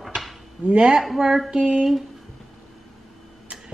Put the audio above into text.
Networking.